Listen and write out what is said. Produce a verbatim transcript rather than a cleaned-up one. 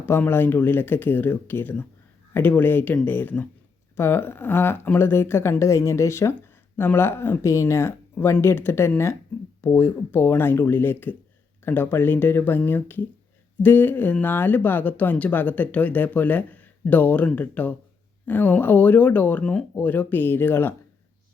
അപ്പോൾ നമ്മൾ അതിന്റെ ഉള്ളിലൊക്കെ കയറി നോക്കിയിരുന്നു. അടിപൊളിയായിട്ടുണ്ടായിരുന്നു. അപ്പോൾ ആ നമ്മളിതൊക്കെ കണ്ടു കഴിഞ്ഞതിന് ശേഷം നമ്മൾ പിന്നെ വണ്ടി എടുത്തിട്ട് തന്നെ പോയി പോകണം അതിന്റെ ഉള്ളിലേക്ക്. കണ്ടോ പള്ളീന്റെ ഒരു ഭംഗി നോക്കി. ഇത് നാല് ഭാഗത്തോ അഞ്ച് ഭാഗത്തോ ഇതേപോലെ ഡോറുണ്ട് കേട്ടോ. ഓരോ ഡോറിനും ഓരോ പേരുകളാണ്.